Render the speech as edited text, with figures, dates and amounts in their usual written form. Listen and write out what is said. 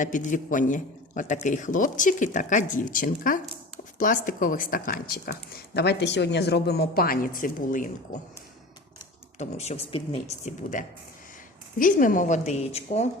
На підвіконні отакий хлопчик і така дівчинка в пластикових стаканчиках. Давайте сьогодні зробимо пані Цибулинку, тому що в спідничці буде. Візьмемо водичку.